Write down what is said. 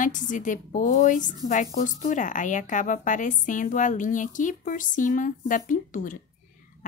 Antes e depois vai costurar. Aí acaba aparecendo a linha aqui por cima da pintura.